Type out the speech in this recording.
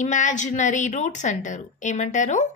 Imaginary roots అంటారు. ఏమంటారు?